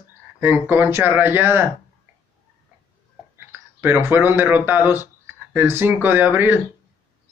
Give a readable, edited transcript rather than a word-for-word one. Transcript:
en Concha Rayada, pero fueron derrotados el 5 de abril.